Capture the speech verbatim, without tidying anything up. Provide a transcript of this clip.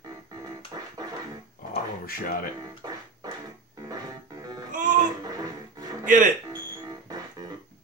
Oh, I overshot it. Oh, get it!